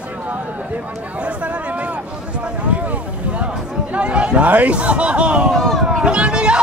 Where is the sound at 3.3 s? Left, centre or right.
Right.